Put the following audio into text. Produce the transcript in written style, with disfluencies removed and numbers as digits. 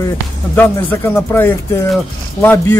Данный законопроект лоббирует.